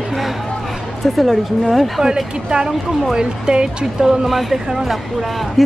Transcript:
Este es el original. Pero le quitaron como el techo y todo, nomás dejaron la pura. Y